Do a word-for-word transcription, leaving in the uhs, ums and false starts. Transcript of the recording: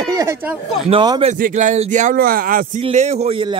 No, hombre, si la del diablo así lejos y le